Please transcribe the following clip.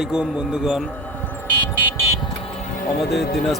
আলাইকুম বন্ধুগণ, আমাদের দিনাজপুর।